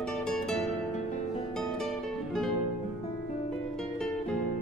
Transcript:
(no speech)